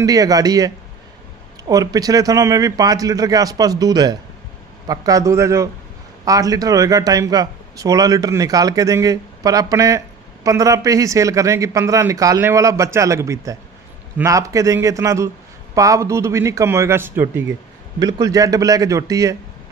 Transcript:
ठंडी है गाड़ी है और पिछले थनों में भी 5 लीटर के आसपास दूध है, पक्का दूध है जो 8 लीटर होएगा टाइम का, 16 लीटर निकाल के देंगे। पर अपने 15 पे ही सेल कर रहे हैं कि 15 निकालने वाला बच्चा अलग पीता है, नाप के देंगे इतना दूध, पाव दूध भी नहीं कम होएगा इस झोटी के। बिल्कुल जेड ब्लैक झोटी है।